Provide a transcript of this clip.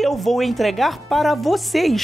Eu vou entregar para vocês.